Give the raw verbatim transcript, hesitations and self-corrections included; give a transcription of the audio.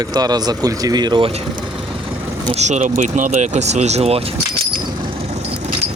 Гектара закультивувати. Ну що робити, треба якось виживати.